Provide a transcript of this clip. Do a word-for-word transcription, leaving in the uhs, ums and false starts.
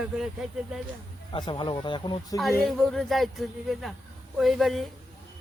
করে খাইতে দেয় না। আচ্ছা, ভালো কথা। এখন হচ্ছে গিয়ে আর এই বউয়ের দায়িত্ব দিবে না ওই বাড়ি।